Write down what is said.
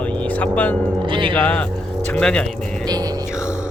이 산반 무늬가 장난이 아니네. 네.